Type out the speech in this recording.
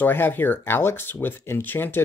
So I have here Alex with Enchanted.